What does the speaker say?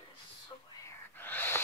I swear.